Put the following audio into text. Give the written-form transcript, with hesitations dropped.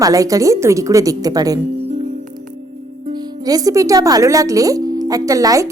মালাইকারি তৈরি করে দেখতে পারেন। রেসিপিটা ভালো লাগলে একটা লাইক।